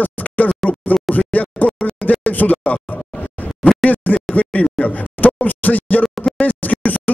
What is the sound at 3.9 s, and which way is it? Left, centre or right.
Scratching, left.